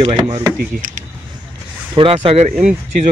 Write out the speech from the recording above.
भाई मारुति की। थोड़ा सा अगर इन चीज़ों।